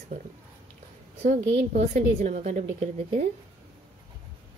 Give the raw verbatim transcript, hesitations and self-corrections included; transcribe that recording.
வரும். So gain percentage நம்ம கண்டுபிடிக்கிறதுக்கு.